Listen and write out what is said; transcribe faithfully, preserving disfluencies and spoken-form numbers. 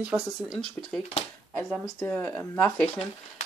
Nicht, was das in Inch beträgt. Also da müsst ihr ähm, nachrechnen.